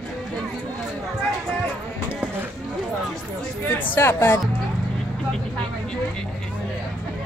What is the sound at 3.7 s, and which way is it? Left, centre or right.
Speech, left.